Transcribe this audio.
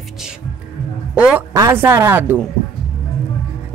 O Azarado.